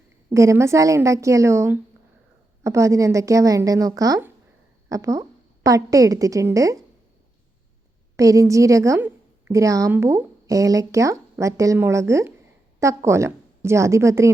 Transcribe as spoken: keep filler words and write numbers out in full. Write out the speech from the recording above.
ഗരം മസാല ഉണ്ടാക്കിയാലോ? അപ്പോൾ അതിനെന്തൊക്കെയാണ് വേണ്ടതെന്ന് നോക്കാം. അപ്പോൾ പട്ട എടുത്തിട്ടുണ്ട്, പെരിഞ്ജീരകം, ഗ്രാമ്പു, ഏലക്ക, വറ്റൽമുളക്, തക്കോലം, ജാതിപത്രി.